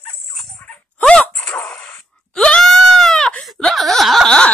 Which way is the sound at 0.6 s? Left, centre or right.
Left.